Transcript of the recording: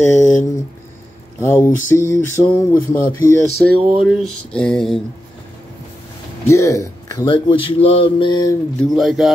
And I will see you soon with my PSA orders. And yeah, collect what you love, man. Do like I